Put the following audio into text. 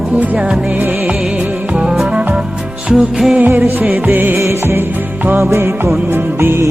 কি জানে সুখের সে দেশে কবে কোন দিন।